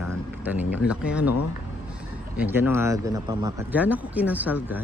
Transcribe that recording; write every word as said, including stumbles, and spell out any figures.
Yan, kita ninyo. Ang laki ano. Yan, dyan ang ganap ang mga. Diyan ako kinasal, guys.